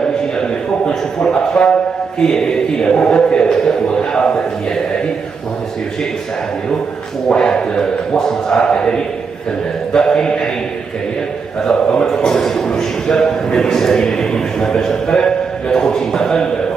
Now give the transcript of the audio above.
جينا الميركو كنشوفوا الأطفال كيلعبوا ذاك الواد الحار، ذاك المياه العادي، وهذا سيسيء الصحة ديالو. وواحد وصمة عار كذلك في داخل حي الكاريان. هذا ربما تقول تيدخلوا شي بزاف النبي سبيل اللي باش ما بانش الطريق، لا دخلتي داخل.